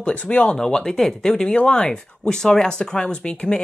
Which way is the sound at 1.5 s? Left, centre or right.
Left.